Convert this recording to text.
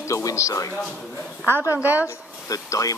Go inside. Out on, girls. The Diamond.